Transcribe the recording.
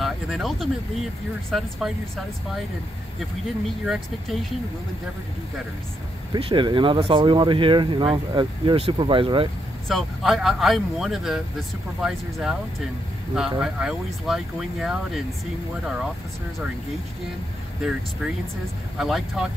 And then ultimately, if you're satisfied, you're satisfied. And if we didn't meet your expectation, we'll endeavor to do better. So. Appreciate it. You know, that's all we want to hear. You know, right. You're a supervisor, right? So I'm one of the supervisors out, and okay. I always like going out and seeing what our officers are engaged in, their experiences. I like talking.